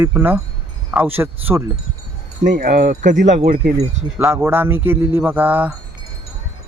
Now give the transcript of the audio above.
ड्रिपनं औषध सोडलं. नाही, कधी लागवड केली याची? लागवड आम्ही केलेली बघा.